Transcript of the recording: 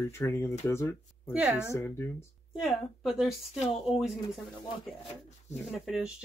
Are you training in the desert? Like sand dunes? Yeah, but there's still always going to be something to look at, even if it is